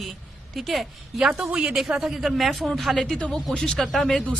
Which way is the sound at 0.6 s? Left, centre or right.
Centre.